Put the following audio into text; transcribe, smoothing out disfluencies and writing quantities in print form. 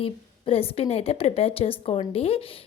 రెసిపీని అయితే ప్రిపేర్ చేసుకోండి.